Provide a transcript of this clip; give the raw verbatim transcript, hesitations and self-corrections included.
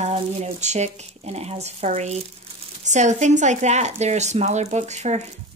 Um, you know, chick, and it has furry. So things like that. There are smaller books for